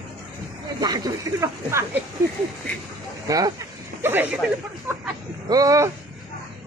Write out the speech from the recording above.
อยากจะขึ้นรถไฟ ฮะ จะไปขึ้นรถไฟ เออ